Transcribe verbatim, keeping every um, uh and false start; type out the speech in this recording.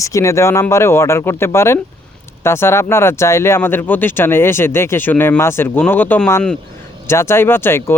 স্ক্রিনে দেওয়া নাম্বারে অর্ডার করতে পারেন। তাছাড়া আপনারা চাইলে আমাদের প্রতিষ্ঠানে এসে দেখে শুনে মাছের গুণগত মান যাচাই বাছাই করে।